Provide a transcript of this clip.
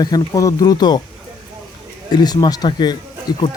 দেখেন কত দ্রুত ইলিশ মাছটাকে ই করতে।